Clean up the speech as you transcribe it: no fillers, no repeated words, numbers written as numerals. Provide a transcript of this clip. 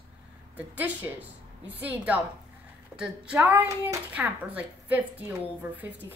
The dishes. You see the giant campers, like 50 over 50.